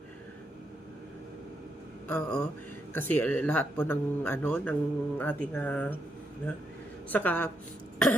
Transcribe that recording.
Oo, kasi lahat po ng ano ng ating saka.